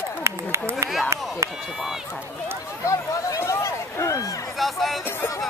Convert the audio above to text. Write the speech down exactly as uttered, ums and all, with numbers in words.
Yeah, they touch the ball outside. She was outside of the zone.